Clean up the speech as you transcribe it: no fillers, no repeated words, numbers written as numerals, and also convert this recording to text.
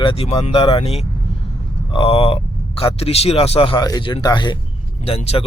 सगळ्यात इमानदार आणि खात्रीशीर असा हा एजंट आहे, ज्यांच्याकडून.